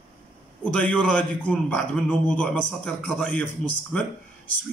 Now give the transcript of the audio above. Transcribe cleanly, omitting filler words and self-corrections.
و d'ailleurs غادي يكون بعض منهم موضوع مساطر قضائية في المستقبل.